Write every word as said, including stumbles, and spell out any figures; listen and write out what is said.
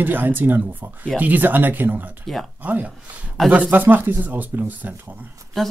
Die einzige in Hannover, Ja. die diese Anerkennung hat. Ja. Ah ja. Und was, Also es was macht dieses Ausbildungszentrum? Das